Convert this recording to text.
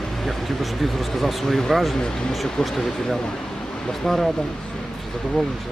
Я хотів би, щоб він розказав свої враження, тому що кошти виділяла обласна рада. Чи задоволені, чи